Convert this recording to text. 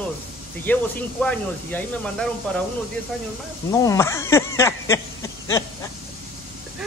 Si llevo 5 años y ahí me mandaron para unos 10 años más. No mames.